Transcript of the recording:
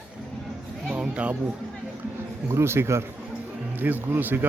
Mount Abu, Guru Shikhar. This Guru Shikhar.